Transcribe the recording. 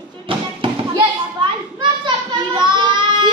Celui-là qui attrape la balle. Non, ça peut pas.